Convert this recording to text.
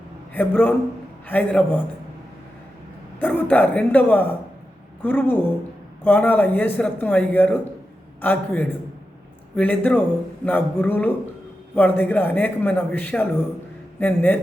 హెబ్రోన్, హైదరాబాద్. తర్వాత రెండవ గురువు కోనాల యేసురత్నం అయ్య గారు, ఆకివీడు. వీళ్ళిద్దరూ నా గురువులు. వాళ్ళ దగ్గర అనేకమైన విషయాలు నేను.